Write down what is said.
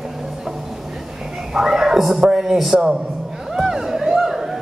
This is a brand new song.